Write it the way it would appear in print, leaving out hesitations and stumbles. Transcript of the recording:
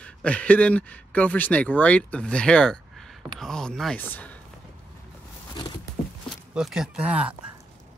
A hidden gopher snake right there. Oh, nice. Look at that.